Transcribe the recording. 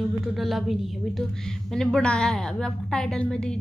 अभी तो डला भी नहीं है, अभी तो मैंने बनाया है। अभी आपको टाइटल में दिख।